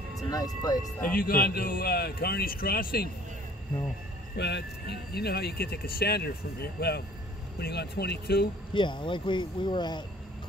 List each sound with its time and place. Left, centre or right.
0.3 s speech: centre
1.0 s speech: left
4.4 s speech: left
8.7 s speech: left